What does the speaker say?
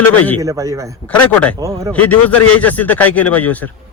केलं पाहिजे. केलं पाहिजे. खरंय खोटं आहे? हो, बरोबर. हे दिवस जर यायचे असतील तर काय केलं पाहिजे हो सर?